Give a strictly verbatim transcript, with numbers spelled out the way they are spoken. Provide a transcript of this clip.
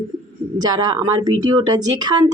যারা আমার ভিডিওটা যেখান।